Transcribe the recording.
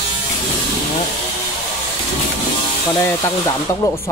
Đấy. Còn đây tăng giảm tốc độ.